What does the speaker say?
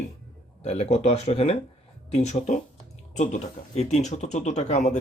তাহলে কত আসলো এখানে? 314 টাকা। এই 314 টাকা আমাদের।